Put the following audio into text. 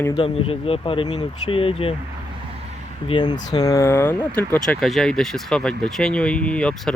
Do mnie, że za parę minut przyjedzie, więc no tylko czekać, ja idę się schować do cieniu i obserwować.